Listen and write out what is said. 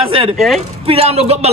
Seeɗa. Eyyi. Piɗam ɗo goɓɓal.